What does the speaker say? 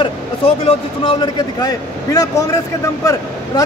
अशोक गहलोत जी चुनाव लड़के दिखाए, बिना कांग्रेस के दम पर।